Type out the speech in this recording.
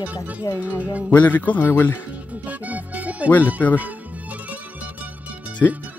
¿Huele rico? A ver, huele. Huele, pero a ver. ¿Sí?